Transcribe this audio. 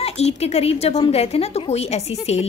ईद के करीब जब हम गए थे ना तो कोई ऐसी सेल।